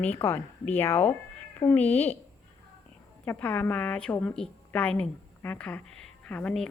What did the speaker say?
นี้ก่อน เดี๋ยวพรุ่งนี้ จะพามาชมอีกลายหนึ่งนะคะค่ะวันนี้